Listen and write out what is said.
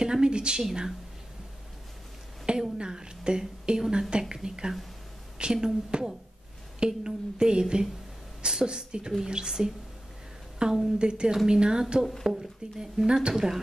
La medicina è un'arte e una tecnica che non può e non deve sostituirsi a un determinato ordine naturale.